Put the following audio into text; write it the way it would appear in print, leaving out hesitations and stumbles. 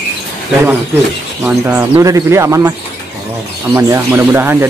Dari mana? Mantap. Ini udah dipilih aman, Mas? Aman ya. Mudah-mudahan jadi.